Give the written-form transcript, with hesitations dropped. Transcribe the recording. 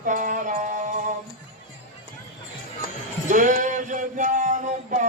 Tukaram. Jai Jai Dnyanoba.